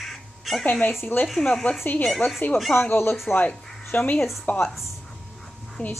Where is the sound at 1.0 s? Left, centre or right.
Left.